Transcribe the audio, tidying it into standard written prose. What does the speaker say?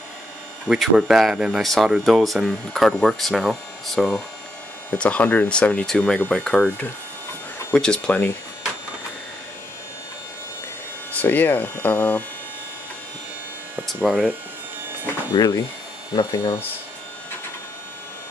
which were bad, and I soldered those and the card works now. So it's a 172 megabyte card, which is plenty. So yeah, that's about it, really. Nothing else.